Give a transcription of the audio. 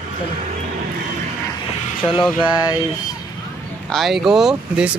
चलो guys, I go this.